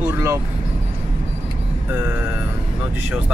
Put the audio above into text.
Urlop. No dzisiaj ostatni.